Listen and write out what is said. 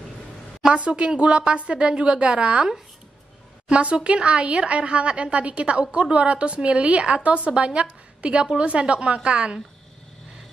Masukin gula pasir dan juga garam. Masukin air hangat yang tadi kita ukur 200 ml atau sebanyak 30 sendok makan.